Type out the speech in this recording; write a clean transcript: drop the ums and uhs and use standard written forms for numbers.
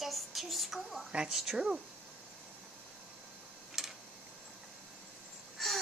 This to school. That's true.